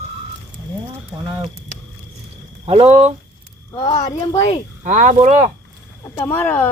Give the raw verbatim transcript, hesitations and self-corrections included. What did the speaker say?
અરે, ફોન આવ્યો. હલો. હા, આર્યનભાઈ. હા, બોલો. તમારા.